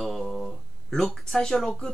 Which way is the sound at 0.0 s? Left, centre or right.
Centre.